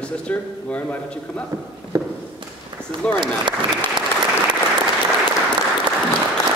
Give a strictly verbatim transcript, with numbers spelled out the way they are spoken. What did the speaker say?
Sister, Lauren, why don't you come up? This is Lauren Madison.